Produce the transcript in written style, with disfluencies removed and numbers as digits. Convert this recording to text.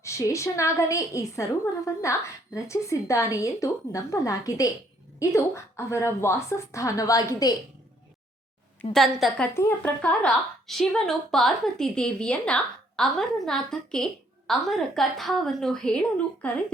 ಶೇಷನಾಗನೇ ಈ ಸರೋವರವನ್ನ ರಚಿಸಿದ್ದಾನೆ ಎಂದು ನಂಬಲಾಗಿದೆ. ಇದು ಅವರ ವಾಸಸ್ಥಾನವಾಗಿದೆ. ದಂತಕಥೆಯ ಪ್ರಕಾರ ಶಿವನು ಪಾರ್ವತಿ ದೇವಿಯನ್ನ ಅಮರನಾಥಕ್ಕೆ ಅಮರ ಕಥಾವನ್ನು ಹೇಳಲು ಕರೆದು.